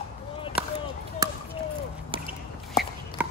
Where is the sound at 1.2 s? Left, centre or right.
Centre.